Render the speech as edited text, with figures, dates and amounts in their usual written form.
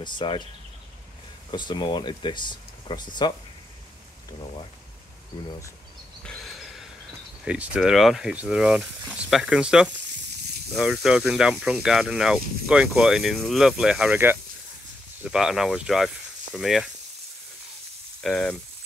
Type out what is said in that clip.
This side. Customer wanted this across the top. Don't know why. Who knows? Each to their own, each to their own spec and stuff. Those in down front garden now. Going quoting in lovely Harrogate. It's about an hour's drive from here.